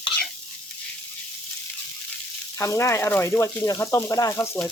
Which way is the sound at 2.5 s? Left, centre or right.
Centre.